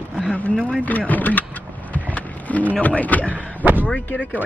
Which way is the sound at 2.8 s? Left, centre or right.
Left.